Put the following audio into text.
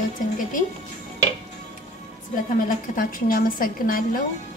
እንግዲህ ስለተመለከታችሁኝ አመሰግናለሁ።